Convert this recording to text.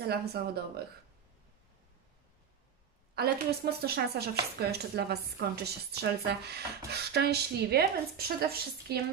Celach zawodowych. Ale tu jest mocna szansa, że wszystko jeszcze dla Was skończy się, strzelce, szczęśliwie, więc przede wszystkim